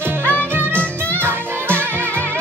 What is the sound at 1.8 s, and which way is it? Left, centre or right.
Music, right.